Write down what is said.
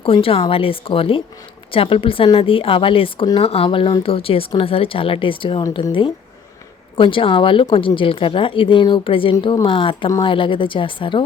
కొంచెం ఆవాలు వేసుకోవాలి. చేపల పులుసు అన్నది ఆవాలు వేసుకున్న ఆవాల నూనెతో చేసుకున్నా సరే చాలా టేస్ట్గా ఉంటుంది. కొంచెం ఆవాలు, కొంచెం జీలకర్ర. ఇది నేను ప్రజెంట్ మా అత్తమ్మ ఎలాగైతే చేస్తారో.